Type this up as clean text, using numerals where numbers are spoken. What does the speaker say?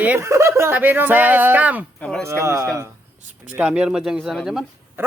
Sabihin mo maya, scam. Scam, scam. Scammer man dyang isa nga dya man.